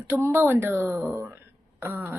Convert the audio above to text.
ತುಂಬ ಒಂದು.